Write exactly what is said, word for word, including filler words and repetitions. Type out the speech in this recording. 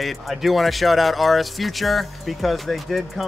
I do want to shout out R S Future because they did come.